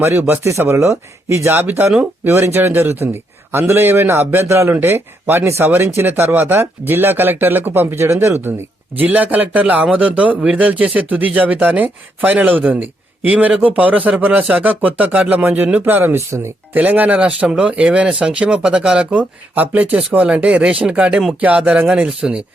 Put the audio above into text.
మరియు బస్తీ సభలలో ఈ జాబితాను వివరించడం జరుగుతుంది. అందులో ఏమైనా అభ్యంతరాలుంటే వాటిని సవరించిన తర్వాత జిల్లా కలెక్టర్లకు పంపించడం జరుగుతుంది. జిల్లా కలెక్టర్ల ఆమోదంతో విడుదల చేసే తుది జాబితానే ఫైనల్ అవుతుంది. ఈ మేరకు పౌర సరఫరాల శాఖ కొత్త కార్డుల మంజూరును ప్రారంభిస్తుంది. తెలంగాణ రాష్ట్రంలో ఏవైనా సంక్షేమ పథకాలకు అప్లై చేసుకోవాలంటే రేషన్ కార్డే ముఖ్య ఆధారంగా నిలుస్తుంది.